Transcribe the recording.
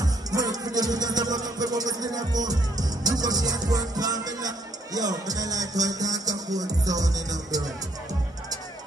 Work for the because I'm a couple, but still a more. Look how she at work for me. Yo, me not like how I talk about sound, you know, bro.